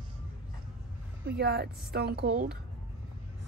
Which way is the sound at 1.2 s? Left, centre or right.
Right.